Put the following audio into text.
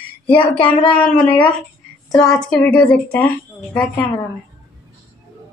ये अब camera man बनेगा। चलो आज के वीडियो देखते हैं बैक कैमरा में।